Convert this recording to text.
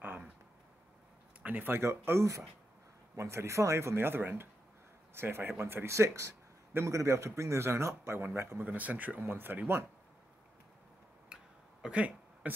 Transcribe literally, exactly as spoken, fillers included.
Um, and if I go over one thirty-five on the other end, say if I hit one thirty-six, then we're gonna be able to bring the zone up by one rep and we're gonna center it on one thirty-one. Okay, and